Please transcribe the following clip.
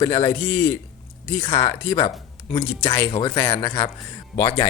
เป็นอะไรที่แบบหงุดหงิดใจของแฟนๆนะครับบอสใหญ่